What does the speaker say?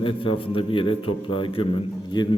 Etrafında bir yere toprağa gömün. 20